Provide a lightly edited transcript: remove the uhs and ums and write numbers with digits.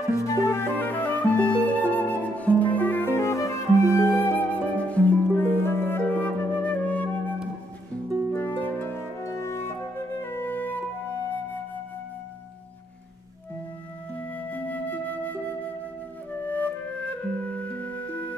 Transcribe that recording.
(no speech)